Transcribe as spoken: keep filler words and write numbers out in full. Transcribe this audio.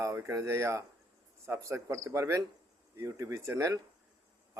ওইখানে যাইয়া সাবস্ক্রাইব করতে পারবেন ইউটিউবের চ্যানেল।